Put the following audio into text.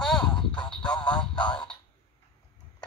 Name is printed on my side.